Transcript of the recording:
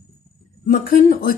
मक्खन और।